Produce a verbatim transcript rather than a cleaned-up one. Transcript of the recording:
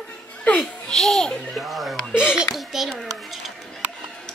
They don't know what you're talking about.